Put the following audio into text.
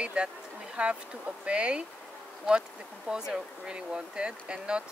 That we have to obey what the composer really wanted and not